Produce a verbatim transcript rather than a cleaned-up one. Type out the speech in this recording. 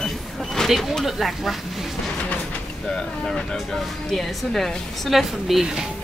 They all look like wrapping paper. So. They're, they're a no-go. Yeah, it's a no. It's a no from me.